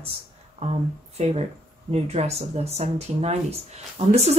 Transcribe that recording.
Favorite new dress of the 1790s. This is